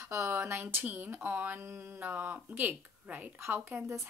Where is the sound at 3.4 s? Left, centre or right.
Right.